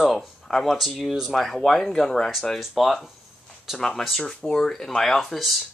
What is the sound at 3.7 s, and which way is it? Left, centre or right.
Speech, centre.